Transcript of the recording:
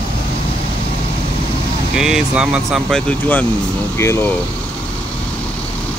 Oke, selamat sampai tujuan Mugello.